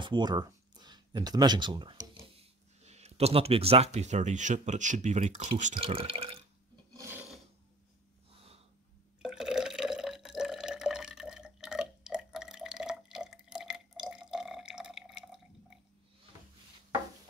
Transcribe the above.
Water into the measuring cylinder. It doesn't have to be exactly 30, but it should be very close to 30.